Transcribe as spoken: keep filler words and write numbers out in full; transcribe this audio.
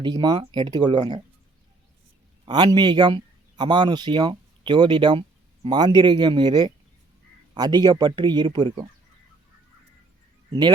அதிகமாக எடுத்துக்கொள்வாங்க. ஆன்மீகம், அமானுஷ்யம், ஜோதிடம், மாந்திரிகம் மீது அதிக பற்று ஈர்ப்பு இருக்கும். நில.